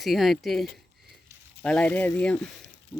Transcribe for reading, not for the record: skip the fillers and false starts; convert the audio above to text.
മാനസികമായിട്ട് വളരെയധികം.